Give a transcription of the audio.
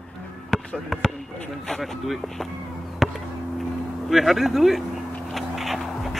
Let me see if I can do it. Wait, how did it do it?